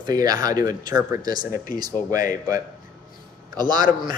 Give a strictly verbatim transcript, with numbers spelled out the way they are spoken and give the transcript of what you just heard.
Figured out how to interpret this in a peaceful way, but a lot of them.